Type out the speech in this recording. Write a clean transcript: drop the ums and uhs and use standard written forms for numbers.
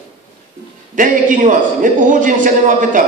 Деякі нюанси. Ми погоджуємося, нема питань.